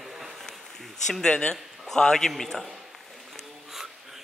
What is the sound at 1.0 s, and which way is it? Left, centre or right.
Speech, centre.